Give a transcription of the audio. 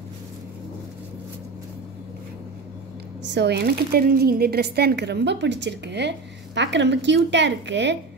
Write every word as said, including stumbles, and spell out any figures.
So எனக்கு தெரிஞ்சு இந்த ட்ரெஸ் தான் எனக்கு ரொம்ப பிடிச்சிருக்கு. பார்க்க ரொம்ப க்யூட்டாக இருக்குது.